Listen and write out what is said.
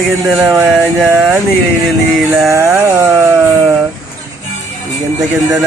Ganda naman yan, Lila. Oh. Ang ganda-ganda.